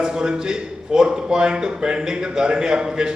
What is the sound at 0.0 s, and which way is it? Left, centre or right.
Speech, centre.